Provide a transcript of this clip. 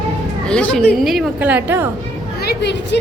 നല്ല ശുന്നരി മക്കളാട്ടോ. പിടിച്ച്.